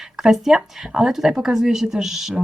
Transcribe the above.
Kwestie, ale tutaj pokazuje się też